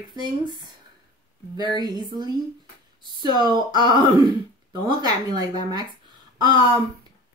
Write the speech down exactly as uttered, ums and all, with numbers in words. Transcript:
Things very easily. So, um, don't look at me like that, Max. Um,